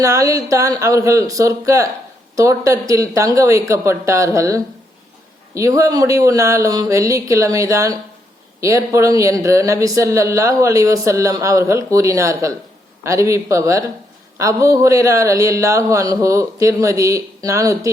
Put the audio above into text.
நாளில் தான் அவர்கள் சொர்க்க தோட்டத்தில் தங்க வைக்கப்பட்டார்கள். யுக முடிவு நாளும் வெள்ளிக்கிழமைதான் ஏற்படும் என்று நபி ஸல்லல்லாஹு அலைஹி வஸல்லம் அவர்கள் கூறினார்கள். அறிவிப்பவர் அபூ ஹுரைரா ரலியல்லாஹு அன்ஹு, திர்மிதி 400.